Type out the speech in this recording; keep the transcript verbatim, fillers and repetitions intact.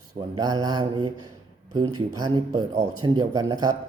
ส่วนด้านล่างนี้ พื้นผิวผ้านี้เปิดออกเช่นเดียวกันนะครับ